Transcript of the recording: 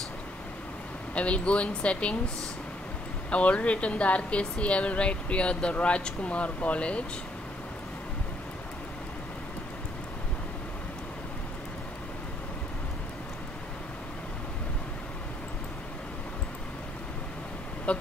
I will go in settings. I've already written the RKC. I will write here the Rajkumar College.